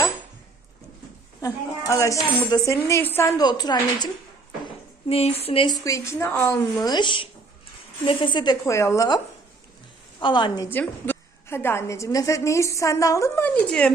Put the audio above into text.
Heh, al aşkım, bu da senin. Nehir, sen de otur anneciğim. Nehir Nesquik'ini almış. Nefese de koyalım. Al anneciğim. Hadi anneciğim. Nefes, Nehir, sen de aldın mı anneciğim?